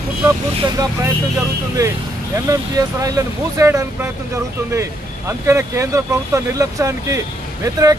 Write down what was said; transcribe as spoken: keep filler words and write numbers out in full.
కుట్రపూరితంగా ప్రయత్నం జరుగుతుంది. ఎంఎంటీఎస్ రైళ్లను మూసేయడానికి ప్రయత్నం జరుగుతుంది. అందుకనే కేంద్ర ప్రభుత్వ నిర్లక్ష్యానికి వ్యతిరేక.